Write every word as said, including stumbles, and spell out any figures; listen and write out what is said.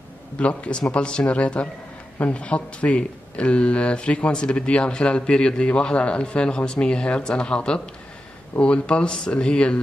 Block اسمه pulse generator، بنحط فيه ال frequency اللي بدي إياها من خلال ال period اللي هي واحد على ألفين وخمسمية هرتز أنا حاطط، وال pulse اللي هي.